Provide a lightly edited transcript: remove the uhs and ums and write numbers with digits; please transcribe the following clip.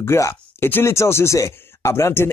A it really tells you sɛ aberante no.